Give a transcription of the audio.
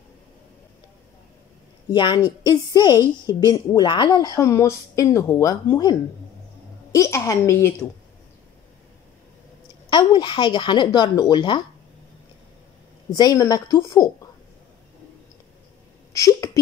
يعني إزاي بنقول على الحمص ان هو مهم؟ إيه أهميته؟ أول حاجة هنقدر نقولها زي ما مكتوب فوق.